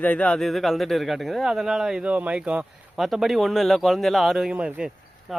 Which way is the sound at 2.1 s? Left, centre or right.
Centre.